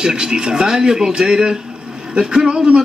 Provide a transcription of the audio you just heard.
Valuable data that could ultimately.